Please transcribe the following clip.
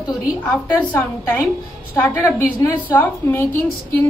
After some time started a business of making skin.